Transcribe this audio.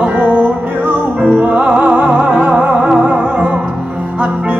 A whole new world, a new